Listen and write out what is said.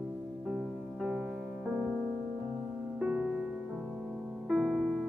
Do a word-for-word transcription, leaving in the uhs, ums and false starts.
(no speech)